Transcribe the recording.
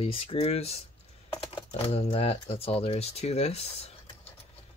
These screws. Other than that, that's all there is to this.